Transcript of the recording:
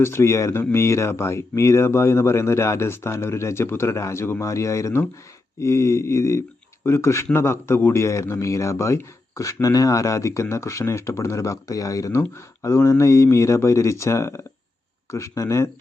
സ്ത്രീയായിരുന്നു മീരാബായി. മീരാബായി എന്ന് പറയുന്നത് രാജസ്ഥാനിലെ ഒരു രജപുത്ര രാജകുമാരിയായിരുന്നു. ഈ ഒരു കൃഷ്ണ ഭക്ത കൂടിയായിരുന്നു മീരാബായി. കൃഷ്ണനെ ആരാധിക്കുന്ന, കൃഷ്ണനെ ഇഷ്ടപ്പെടുന്ന ഒരു ഭക്തയായിരുന്നു. അതുകൊണ്ട് തന്നെ ഈ മീരാബായി രചിച്ച കൃഷ്ണനെ